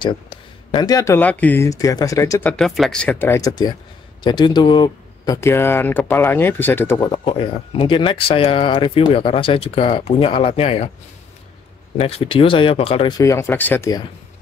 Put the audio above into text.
Nanti ada lagi di atas ratchet ada flex head ratchet ya. Jadi untuk bagian kepalanya bisa ditekuk-tekuk ya. Mungkin next saya review ya, karena saya juga punya alatnya ya. Next video saya bakal review yang flex head ya.